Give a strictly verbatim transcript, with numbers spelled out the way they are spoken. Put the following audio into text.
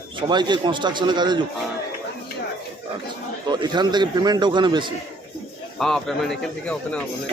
সবাইকে কনস্ট্রাকশনের কাজে যুক্ত। আচ্ছা, তো এখান থেকে পেমেন্ট ওখানে বেশি? হ্যাঁ, পেমেন্ট এখান থেকে ওখানে অনেক।